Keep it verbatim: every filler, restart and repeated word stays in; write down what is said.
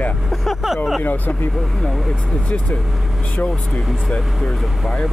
Yeah. So, you know, some people, you know, it's, it's just to show students that there's a viable